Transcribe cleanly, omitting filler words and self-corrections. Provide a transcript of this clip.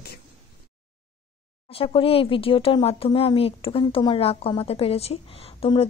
আশা করি এই ভিডিওটার মাধ্যমে আমি একটুখানি তোমার রাগ কমাতে পেরেছি। তোমরা।